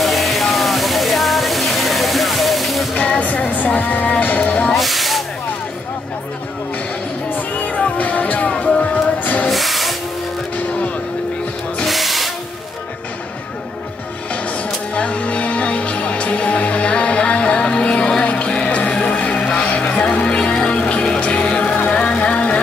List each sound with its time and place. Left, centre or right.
0.0 s music: centre
3.0 s music: left
4.7 s hiss: centre
7.2 s music: left
8.5 s music: left
9.5 s music: centre
11.8 s music: centre
15.0 s music: left